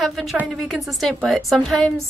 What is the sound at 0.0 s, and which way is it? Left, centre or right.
Speech, centre.